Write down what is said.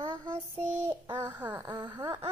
आहा से आहा आहा।